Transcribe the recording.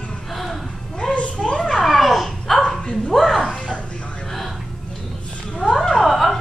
What is that? Oh, wow. Whoa.